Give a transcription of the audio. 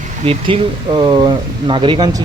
येथील नागरिकांची.